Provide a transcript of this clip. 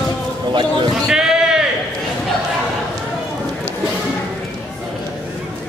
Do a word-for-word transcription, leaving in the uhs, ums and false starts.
Go like this.